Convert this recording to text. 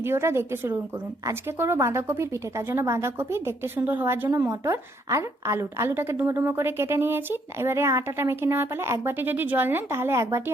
ভিডিওটা দেখতে শুরু করুন। আজকে করবো বাঁধাকপির পিঠে। তার জন্য বাঁধাকপি দেখতে সুন্দর হওয়ার জন্য মটর আর আলুটাকে ডুমো ডুমো করে কেটে নিয়েছি। এবারে আটাটা মেখে নেওয়ার পালা। এক বাটি যদি জল নেন তাহলে এক বাটি।